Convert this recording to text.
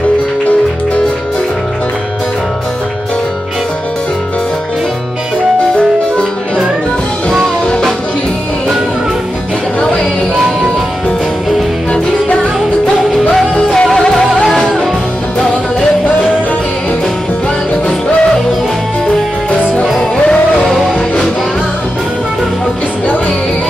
I got the key to the highway. I keep it down the phone. I'm gonna let her running while it was cold. So I can run, oh kiss darling.